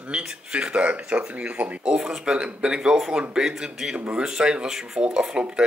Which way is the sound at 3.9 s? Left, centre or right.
Right.